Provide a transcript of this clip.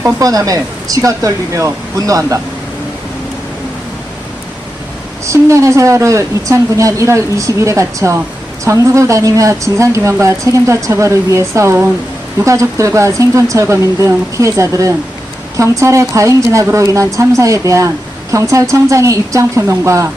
뻔뻔함에 치가 떨리며 분노한다. 10년의 세월을 2009년 1월 20일에 갇혀 전국을 다니며 진상규명과 책임자 처벌을 위해 싸워온 유가족들과 생존철거민 등 피해자들은 경찰의 과잉 진압으로 인한 참사에 대한 경찰청장의 입장 표명과